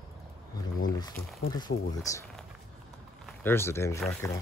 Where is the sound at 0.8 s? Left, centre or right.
Centre.